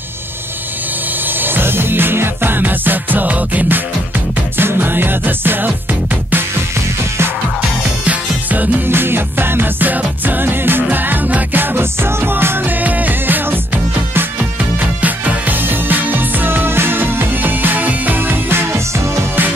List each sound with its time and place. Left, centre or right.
1.4 s music: right
8.0 s music: right
12.8 s music: right
14.8 s music: right